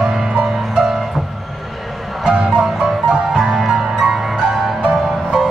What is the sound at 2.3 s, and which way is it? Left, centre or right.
Music, right.